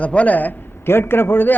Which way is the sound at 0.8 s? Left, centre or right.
Left.